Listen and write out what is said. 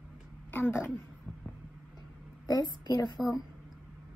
And boom. This beautiful